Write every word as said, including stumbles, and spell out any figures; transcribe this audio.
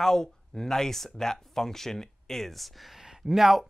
How nice that function is. Now,